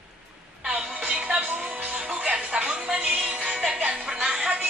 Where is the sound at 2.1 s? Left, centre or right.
Right.